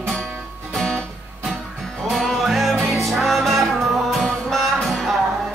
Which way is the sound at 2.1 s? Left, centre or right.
Centre.